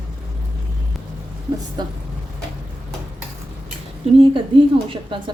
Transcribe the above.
मस्त. तुम्ही हे कधीही खाऊ शकता.